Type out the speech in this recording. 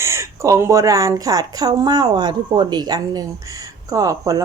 ของโบราณขาดข้าวเม่าอ่ะทุกคนอีกอันหนึ่ง ก็ผล